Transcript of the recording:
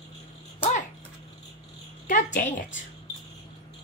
What? God dang it.